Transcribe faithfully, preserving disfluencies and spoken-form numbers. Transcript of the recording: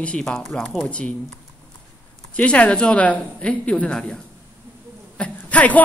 细胞，软霍金。接下来的最后呢，哎，六在哪里啊？哎，太快。